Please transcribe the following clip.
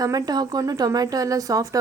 Tomato ಹಾಕ್ಕೊಂಡು tomato ಎಲ್ಲ soft.